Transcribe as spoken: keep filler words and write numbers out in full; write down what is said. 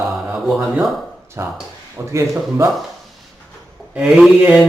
라고 하면, 자, 어떻게 했어 금방?